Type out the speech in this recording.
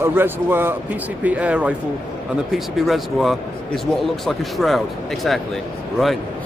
A reservoir, a PCP air rifle, and the PCP reservoir is what looks like a shroud. Exactly. Right.